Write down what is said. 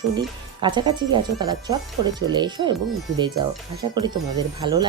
কাছাকাছি গেছো তারা চট করে চলে এসো এবং ঘুরে যাও। আশা করি তোমাদের ভালো।